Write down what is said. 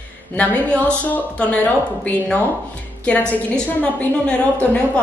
Να μην μειώσω το νερό που πίνω και να ξεκινήσω να πίνω νερό από το νέο.